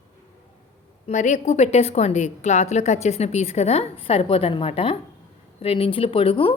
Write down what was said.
మరీ ఎక్కువ పెట్టేసుకోండి, క్లాత్లో కట్ చేసిన పీస్ కదా, సరిపోదన్నమాట. 2 ఇంచులు పొడుగు.